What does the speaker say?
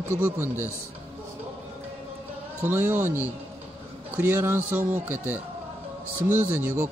ク部分です。このようにクリアランスを設けてスムーズに動く。